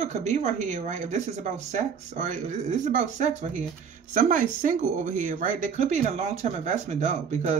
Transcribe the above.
It could be right here, right? If this is about sex, or if this is about sex right here. Somebody's single over here, right? They could be in a long-term investment though, because